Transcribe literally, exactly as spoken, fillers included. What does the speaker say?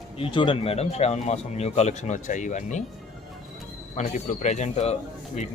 ఇవి చూడండి మేడం, శ్రావణ మాసం న్యూ కలెక్షన్ వచ్చాయి ఇవన్నీ మనకి ఇప్పుడు ప్రజెంట్ వీటి.